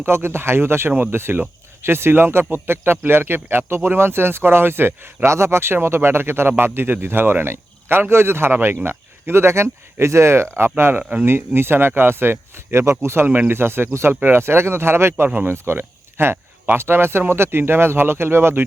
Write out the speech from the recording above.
কিন্তু হাইহুতাশের মধ্যে ছিল। সে শ্রীলঙ্কার প্রত্যেকটা প্লেয়ারকে এত পরিমাণ চেঞ্জ করা হয়েছে, রাজাপাকসের মতো ব্যাটারকে তারা বাদ দিতে দ্বিধা করে নাই, কারণ কি ওই যে ধারাবাহিক না। কিন্তু দেখেন এই যে আপনার নিশানাকা আছে, এরপর কুশাল মেন্ডিস আছে, কুশাল প্লেয়ার আছে, এরা কিন্তু ধারাবাহিক পারফরমেন্স করে। হ্যাঁ, 5টা ম্যাচের মধ্যে 3টা ম্যাচ ভালো খেলবে বা